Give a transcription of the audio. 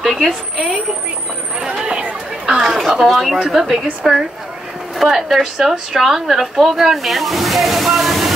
Biggest egg belonging to the biggest bird, but they're so strong that a full-grown man can.